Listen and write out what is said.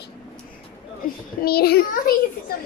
Miren.